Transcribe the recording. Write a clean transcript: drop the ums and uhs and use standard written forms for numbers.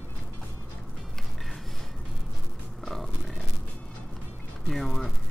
Oh man. You know what?